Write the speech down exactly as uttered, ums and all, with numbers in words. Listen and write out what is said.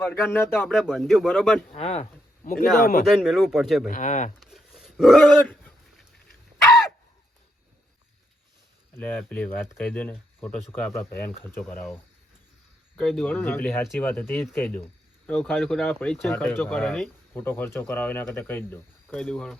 વળગણ તો આપણે બંધ્યું બરોબર. હા, મૂકી દો એને આખું થઈને મેળવું પડશે ભાઈ. હા. એટલે પેલી વાત કહી દો ને, ખોટો શું આપણા ભયાન ખર્ચો કરાવો. કહી દઉં જે પેલી સાચી વાત હતી એ જ કહી દઉં. એવું ખાલી ખોટા પૈસા ખર્ચો કરે નહીં. ખોટો ખર્ચો કરાવો એના કરતા કહી જ દઉં. કહી દઉં. હા.